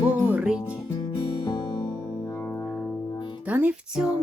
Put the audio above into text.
Та не в цьому.